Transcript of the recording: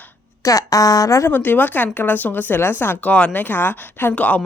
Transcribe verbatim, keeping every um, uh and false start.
กะอ่ารัฐมนตรีว่าการกระทรวงเกษตรและสหกรณ์นะคะ ท่านก็ออก